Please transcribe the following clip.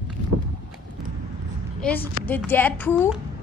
Is the Deadpool.